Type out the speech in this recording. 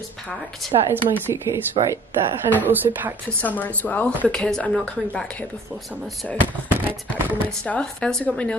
Just packed. That is my suitcase right there. And I've also packed for summer as well because I'm not coming back here before summer, so I had to pack all my stuff. I also got my nails